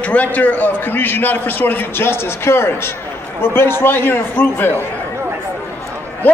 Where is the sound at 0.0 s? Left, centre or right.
Left.